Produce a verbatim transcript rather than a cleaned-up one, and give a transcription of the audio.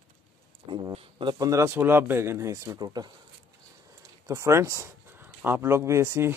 मतलब पंद्रह सोलह बैगन है इसमें टोटल। तो फ्रेंड्स आप लोग भी ऐसी।